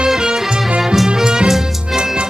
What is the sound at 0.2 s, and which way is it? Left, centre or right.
Music, right.